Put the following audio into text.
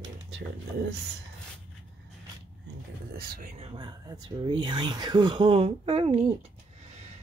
I'm going to turn this and go this way now. Wow, that's really cool. Oh, neat.